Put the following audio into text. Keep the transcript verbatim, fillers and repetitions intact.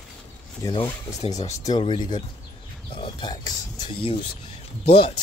You know, these things are still really good uh, packs to use. But